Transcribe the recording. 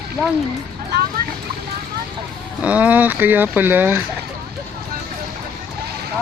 Ah, kaya pala.